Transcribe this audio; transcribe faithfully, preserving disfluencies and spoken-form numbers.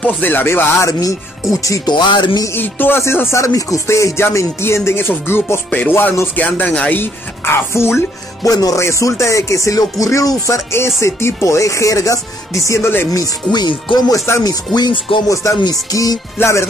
De la Beba Army, Cuchito Army y todas esas armies que ustedes ya me entienden, esos grupos peruanos que andan ahí a full. Bueno, resulta de que se le ocurrió usar ese tipo de jergas diciéndole mis queens, ¿cómo están mis queens? ¿Cómo están mis kings? La verdad.